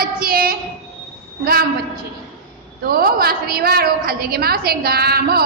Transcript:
વચ્ચે? ગામ વચ્ચે. તો વાંસળી વાળો ખાલી જગ્યામાં આવશે ગામ.